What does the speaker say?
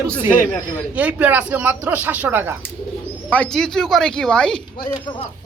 Same একেবারে। এই pair আজকে মাত্র 700 টাকা। ভাই চিচু করে কি ভাই? ভাই একটা।